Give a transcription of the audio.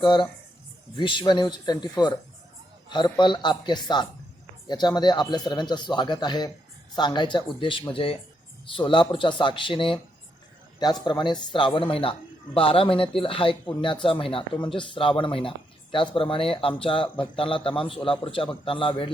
कर विश्व न्यूज 24 हरपल आपके साथ याच्यामध्ये आपल्या सर्वांचं स्वागत आहे. सांगायचा उद्देश म्हणजे सोलापूरच्या साक्षीने, त्याचप्रमाणे श्रावण महिना, 12 महिन्यातील हा एक पुण्याचा महिना, तो म्हणजे श्रावण महिना. त्याचप्रमाणे आमच्या भक्तांना, तमाम सोलापूरच्या भक्तांना वेड.